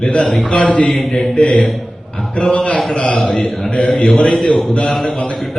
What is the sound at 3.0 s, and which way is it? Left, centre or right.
Speech, left.